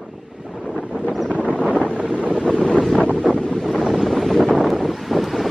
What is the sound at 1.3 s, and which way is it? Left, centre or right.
Wind noise, right.